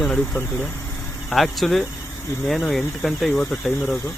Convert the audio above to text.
ನಡೆಯುತ್ತಂತೇಳಿ. Actually ಇನ್ನೇನು 8 ಗಂಟೆ ಇವತ್ತು ಟೈಮ್ ಇರೋದು.